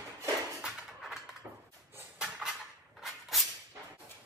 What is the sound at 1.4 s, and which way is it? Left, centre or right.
Dishes, centre.